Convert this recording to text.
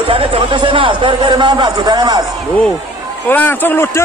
Jane jam itu sih, Mas, kiri-kiri mawon, Mas, jedane, Mas. Loh, langsung ludes.